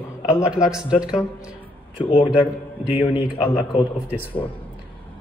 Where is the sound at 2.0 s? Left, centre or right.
Left.